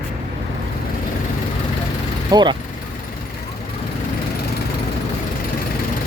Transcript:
Hora.